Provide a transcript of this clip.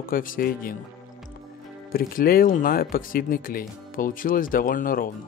В середину. Приклеил на эпоксидный клей. Получилось довольно ровно.